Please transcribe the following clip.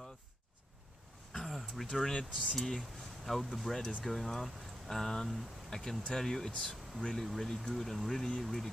Return it to see how the bread is going on, and I can tell you it's really, really good and really, really.